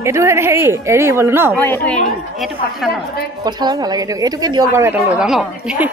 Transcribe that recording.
এইটো হেৰি এৰি বোলো ন? এইটো এৰি, এইটো কঁঠালৰ। কঁঠালৰ নালাগে দিয়ক, এইটোকে দিয়ক বাৰু, এটা লৈ যাওঁ ন।